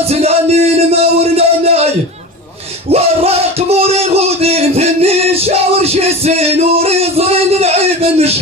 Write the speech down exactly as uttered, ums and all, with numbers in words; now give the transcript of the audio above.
سنانين ما ورنا ناي والراق موري غودين ثني شاور شي سين وري زرين العيب.